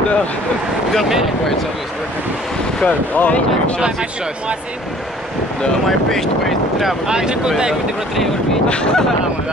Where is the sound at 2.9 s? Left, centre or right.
Left.